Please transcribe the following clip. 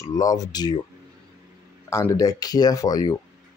Loved you and they care for you.